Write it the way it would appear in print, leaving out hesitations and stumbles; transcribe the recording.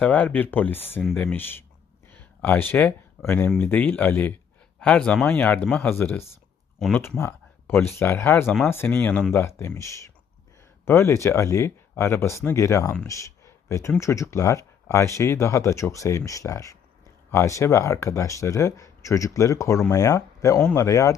Bir polissin demiş. Ayşe, önemli değil Ali. Her zaman yardıma hazırız. Unutma, polisler her zaman senin yanında demiş. Böylece Ali arabasını geri almış ve tüm çocuklar Ayşe'yi daha da çok sevmişler. Ayşe ve arkadaşları çocukları korumaya ve onlara yardım